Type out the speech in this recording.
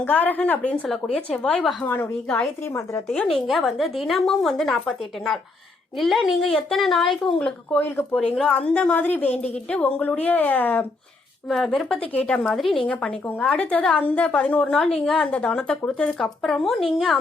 அங்காரகன் அப்படின்னு சொல்லக்கூடிய செவ்வாய் பகவானுடைய காயத்ரி மந்திரத்தையும் நீங்கள் வந்து தினமும் வந்து 48 நாள் இல்லை நீங்கள் எத்தனை நாளைக்கு உங்களுக்கு கோயிலுக்கு போகிறீங்களோ அந்த மாதிரி வேண்டிக்கிட்டு உங்களுடைய விருப்பத்துக்கு ஏற்ற மாதிரி நீங்கள் பண்ணிக்கோங்க. அடுத்தது அந்த 11 நாள் நீங்கள் அந்த தானத்தை கொடுத்ததுக்கு அப்புறமும் நீங்கள்